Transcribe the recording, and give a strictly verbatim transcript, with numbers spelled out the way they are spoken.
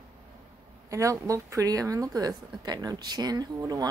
I don't look pretty. I mean, look at this. I got no chin. Who would want?